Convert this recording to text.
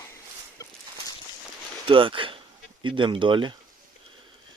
Так, ідемо далі.